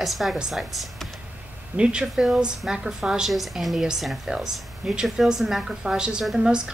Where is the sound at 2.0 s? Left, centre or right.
Centre.